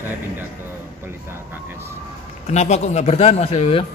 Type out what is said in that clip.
Saya pindah ke Pelita KS. Kenapa kok nggak bertahan, Mas Leo?